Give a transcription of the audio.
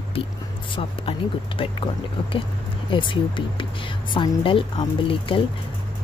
Puff అని గుర్తుపెట్టుకోండి. Okay, FUPP, fundal umbilical.